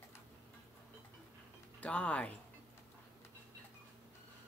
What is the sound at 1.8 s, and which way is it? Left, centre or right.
Music, centre.